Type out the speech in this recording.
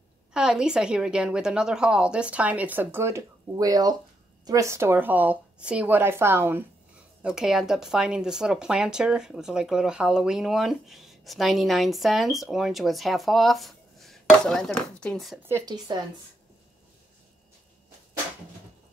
Hi, Lisa here again with another haul. This time it's a Goodwill thrift store haul. See what I found. Okay, I ended up finding this little planter. It was like a little Halloween one. It's 99 cents. Orange was half off. So I ended up 50 cents.